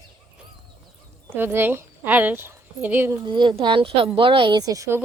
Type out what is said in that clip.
তো যাই, আর এদিকে ধান সব বড় হয়ে গেছে, সবুজ।